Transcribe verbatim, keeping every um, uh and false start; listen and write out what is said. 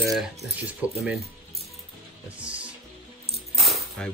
Uh, let's just put them in. Let's. I